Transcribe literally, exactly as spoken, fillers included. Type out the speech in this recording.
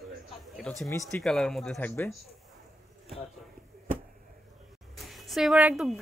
এটা হচ্ছে মিষ্টি কালারের মধ্যে থাকবে। সো এবার একদম।